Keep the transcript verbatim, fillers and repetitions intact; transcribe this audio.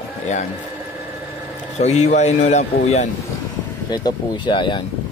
Ayan. So hiwain nyo lang po yan. So ito po siya, ayan.